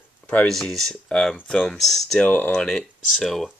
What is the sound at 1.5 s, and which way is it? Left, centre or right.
Speech, centre.